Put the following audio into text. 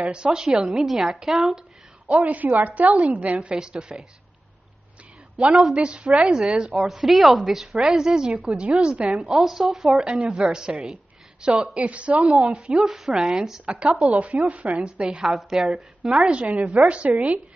Social media account, or if you are telling them face to face. One of these phrases or three of these phrases, you could use them also for anniversary. So if some of your friends, a couple of your friends, they have their marriage anniversary,